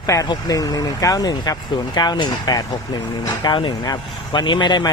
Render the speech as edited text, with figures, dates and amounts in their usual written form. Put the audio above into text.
8611191 ครับ 0918611191 นะครับ วันนี้ไม่ได้มา